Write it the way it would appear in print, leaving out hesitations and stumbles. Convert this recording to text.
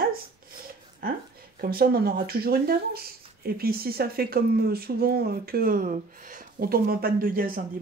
Hein. Comme ça, on en aura toujours une d'avance. Et puis si ça fait comme souvent que on tombe en panne de gaz un dimanche.